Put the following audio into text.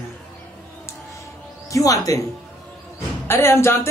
क्यों आते हैं? अरे हम जानते।